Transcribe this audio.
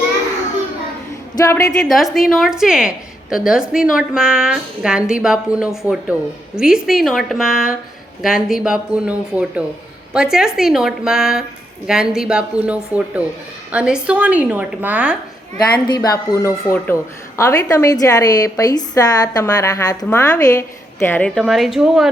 જો આપણે જે 10ની નોટ છે, તો 10ની નોટમાં ગાંધી બાપુનો ફોટો, 20ની નોટમાં ગાંધી બાપુનો ફોટો, 50ની નોટમાં ગાંધી બાપુનો ફોટો અને 100ની નોટમાં ગાંધી બાપુનો ફોટો. હવે તમે જ્યારે પૈસા તમારા હાથમાં આવે ત્યારે તમારે જોવાનું.